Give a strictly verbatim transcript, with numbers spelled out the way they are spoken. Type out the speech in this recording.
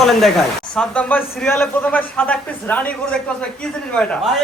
চলেন দেখাই। সাদ্দাম ভাই, সিরিয়ালে প্রথমে সাদা এক পিস রানী গরু দেখতে পাচ্ছি, কি জিনিস ভাই এটা? ভাই।